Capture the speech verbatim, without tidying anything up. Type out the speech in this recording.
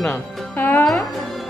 ना। हाँ।